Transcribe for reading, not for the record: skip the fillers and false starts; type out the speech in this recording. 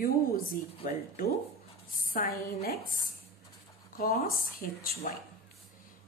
U is equal to sin x cos hy.